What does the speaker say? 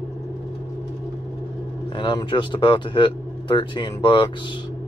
And I'm just about to hit 13 bucks.